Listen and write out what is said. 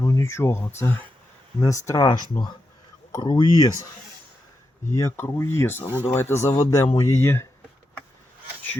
Ну нічого, це не страшно. Круїз. Є круїз. А ну давайте заведемо її.